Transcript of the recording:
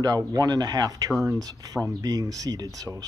Out 1.5 turns from being seated, so